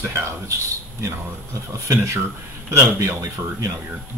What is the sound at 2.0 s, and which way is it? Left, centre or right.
Speech, right.